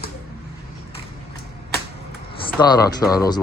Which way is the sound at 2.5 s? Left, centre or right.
Centre.